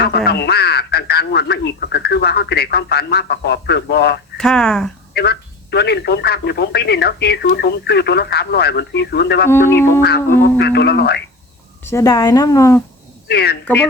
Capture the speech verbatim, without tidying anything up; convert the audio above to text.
เขาก็ต้องมากลางๆงวดมาอีกก็คือว่าเขาจะได้ความฝันมาประกอบเพิ่มบ่ ค่ะ แต่ว่าตัวเน้นผมครับนี่ผมไปเน้นเอาสี่ศูนย์ผมซื้อตัวละสามร้อยบนสี่ศูนย์แต่ว่าตัวนี้ผมหาศูนย์ผมซื้อตัวละร้อย เสียดายน้ำเนาะ เนี่ย ก็บ่